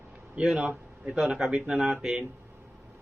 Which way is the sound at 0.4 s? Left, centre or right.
Centre.